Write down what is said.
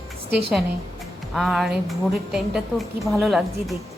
স্টেশনে। আর এই ভোরের টাইমটা তো কি ভালো লাগছে দেখতে।